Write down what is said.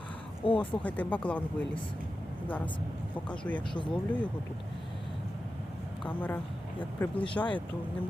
О, слухайте, баклан виліз. Зараз покажу, якщо зловлю його тут. Камера як приближає, то не